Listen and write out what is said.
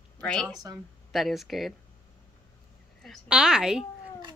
Right? That's awesome. That is good. I